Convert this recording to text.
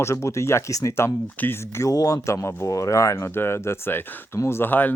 Може бути якісний там якийсь геон там або реально де цей. Тому загально.